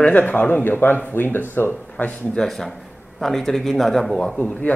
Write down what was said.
人在讨论有关福音的时候，他心里在想：那你这个囡仔才无偌久，你。